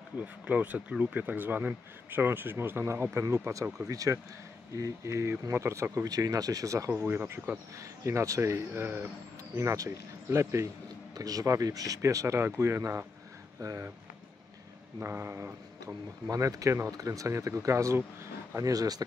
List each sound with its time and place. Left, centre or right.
0.2 s speech: right
3.8 s speech: right
6.0 s speech: right
6.9 s speech: right
8.0 s speech: right
11.1 s speech: right
15.0 s speech: right
16.3 s speech: right
18.6 s speech: right